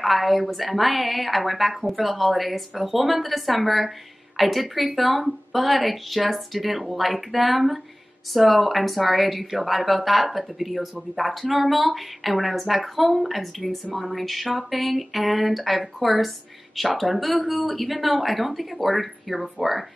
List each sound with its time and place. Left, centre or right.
0.0 s a woman's voice: centre